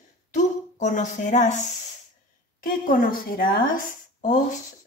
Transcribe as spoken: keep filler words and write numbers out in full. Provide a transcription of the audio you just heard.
Tú conocerás. ¿Qué conocerás? Os.